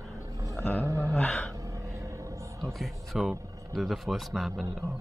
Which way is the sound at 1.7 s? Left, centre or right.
Right.